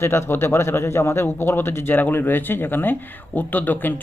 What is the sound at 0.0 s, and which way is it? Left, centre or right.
Speech, left.